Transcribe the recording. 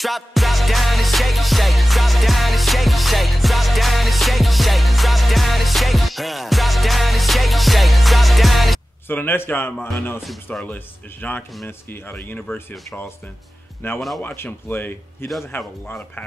Drop down and shake it, shake. Drop down and shake it, shake. Drop down and shake it, shake. Drop down and shake it. Drop down and shake it, shake. Drop down. So the next guy on my unknown superstar list is John Cominsky out of University of Charleston. Now, when I watch him play, he doesn't have a lot of